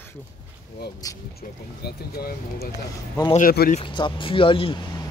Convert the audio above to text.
Ouais, tu vas pas me gratter quand même, mon bâtard. On va manger un peu les frites, ça pue à Lille.